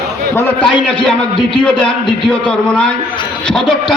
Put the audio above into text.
বলে তাই নাকি, আমাকে দ্বিতীয় দেন, দ্বিতীয় চরমোনাই সদরটা।